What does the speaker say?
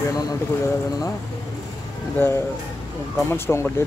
வேணும், நாட்டுக்கோழி ஏதாவது வேணும்னா இந்த உங்கள் கமெண்ட்ஸில் உங்கள்.